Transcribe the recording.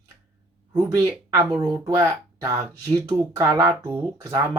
ရူဘင်အမရွန်အတွက်ဒါရေတိုကာလတိုကစားမ။